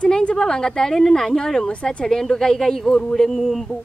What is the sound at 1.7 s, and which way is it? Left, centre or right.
Speech, left.